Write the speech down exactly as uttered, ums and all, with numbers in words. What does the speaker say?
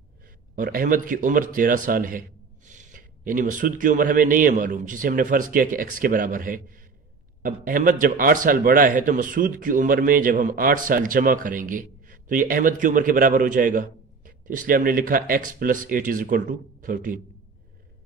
और अहमद की उम्र तेरह साल है, यानी मसूद की उम्र हमें नहीं है मालूम, जिसे हमने फ़र्ज़ किया कि एक्स के बराबर है। अब अहमद जब आठ साल बड़ा है तो मसूद की उम्र में जब हम आठ साल जमा करेंगे तो ये अहमद की उम्र के बराबर हो जाएगा। तो इसलिए हमने लिखा x plus eight is equal to thirteen।